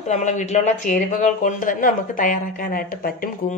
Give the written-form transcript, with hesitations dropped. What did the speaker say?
നമ്മളെ വീട്ടിലുള്ള ചേരുവകൾ കൊണ്ട് തന്നെ നമുക്ക് തയ്യാറാക്കാനായിട്ട് പറ്റും.